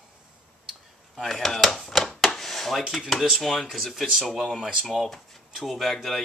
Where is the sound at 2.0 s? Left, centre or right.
Centre.